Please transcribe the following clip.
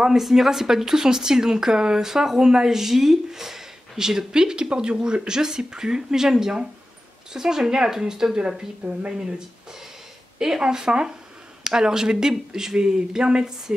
Mais Semira c'est pas du tout son style, donc soit Romaji, j'ai d'autres Pullip qui portent du rouge, je sais plus, mais j'aime bien. De toute façon j'aime bien la tenue stock de la Pullip My Melody. Et enfin, alors je vais bien mettre